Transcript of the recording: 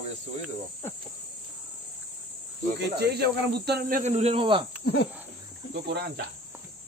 Biaso itu, Bang. Tu kecek je makan rambutan, bali makan durian, Bang. Tu kurang rancak.